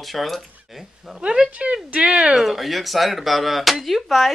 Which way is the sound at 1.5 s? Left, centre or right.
Right.